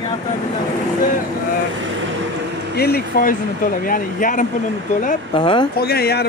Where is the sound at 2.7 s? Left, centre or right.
Left.